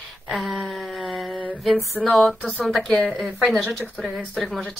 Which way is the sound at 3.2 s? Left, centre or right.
Right.